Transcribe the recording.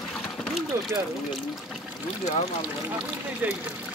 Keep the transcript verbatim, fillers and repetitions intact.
नुन दो प्यारो। नुन हाल मार्नु। आफै नै।